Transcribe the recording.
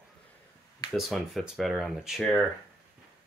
This one fits better on the chair.